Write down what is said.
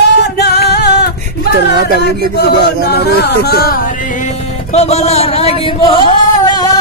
না, তোর মাথার মধ্যে কিছু দেখা যায় না রে। ও বালা রাখিব না।